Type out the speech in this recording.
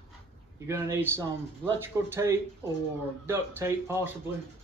You're going to need some electrical tape or duct tape possibly.